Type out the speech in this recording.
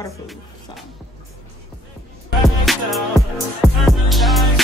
Waterproof. So.